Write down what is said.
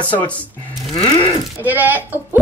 So it's... I did it.